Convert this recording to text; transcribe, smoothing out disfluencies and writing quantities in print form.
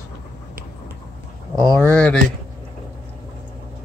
Already.